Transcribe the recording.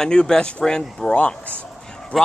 My new best friend, Bronx.